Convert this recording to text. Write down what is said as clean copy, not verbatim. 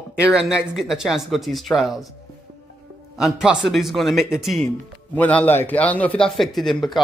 Erriyon Knight is getting a chance to go to his trials. And possibly he's going to make the team, more than likely. I don't know if it affected him because